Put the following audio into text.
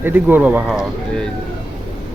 এদিক গোর বাবা, হ্যাঁ এই।